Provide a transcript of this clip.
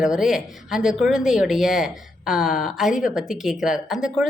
அந்த குழந்தையுடைய அறிவை பற்றி கேட்குறார். அந்த குழந்தை.